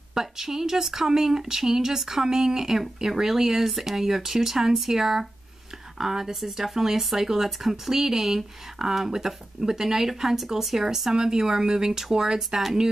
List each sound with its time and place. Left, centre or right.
0.1 s speech: centre